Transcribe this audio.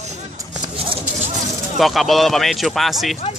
Toca a bola novamente, o passe.